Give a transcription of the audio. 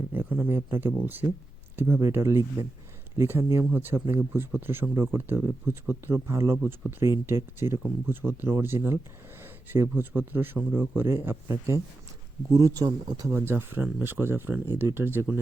এখন আমি আপনাকে বলছি কিভাবে এটা লিখবেন। লেখার নিয়ম হচ্ছে আপনাকে ভোজপত্র সংগ্রহ করতে হবে। ভোজপত্র, ভালো ভোজপত্র, ইনটেক যেরকম ভোজপত্র অরিজিনাল, সেই ভোজপত্র সংগ্রহ করে আপনাকে গুরুচন অথবা জাফরান, মেশকো জাফরান, এই দুইটার যে কোনো।